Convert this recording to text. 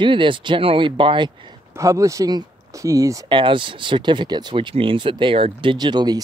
Do this generally by publishing keys as certificates, which means that they are digitally